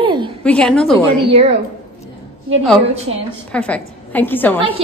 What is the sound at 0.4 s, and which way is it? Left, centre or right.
Speech, centre.